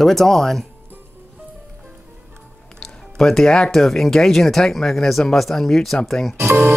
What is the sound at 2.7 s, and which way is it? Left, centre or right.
Music, centre.